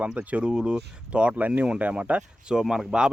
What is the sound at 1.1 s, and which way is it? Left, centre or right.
Speech, right.